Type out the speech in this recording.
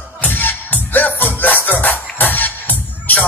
Left foot, left stump.